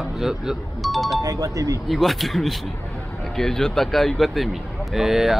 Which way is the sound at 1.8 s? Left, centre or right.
Centre.